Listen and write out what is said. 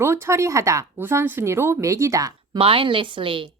처리하다, 우선순위로 매기다. Mindlessly.